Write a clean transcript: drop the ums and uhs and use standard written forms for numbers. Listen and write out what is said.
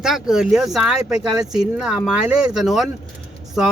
ถ้าเกิดเลี้ยวซ้ายไปกาฬสินธุ์หมายเลขถนน